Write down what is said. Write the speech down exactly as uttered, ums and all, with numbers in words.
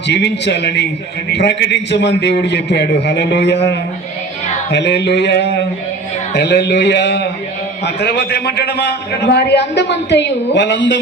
జీవించాలని ప్రకటించమని దేవుడు చెప్పాడు. హల్లెలూయా, హల్లెలూయా, హల్లెలూయా. ఆ తర్వాత ఏమంటాడమ్మా? వారి అందమంతయు వాళ్ళందరూ.